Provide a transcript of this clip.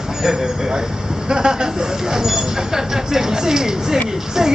Segi, segi, segi, segi.